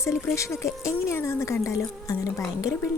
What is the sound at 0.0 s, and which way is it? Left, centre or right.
Speech, left.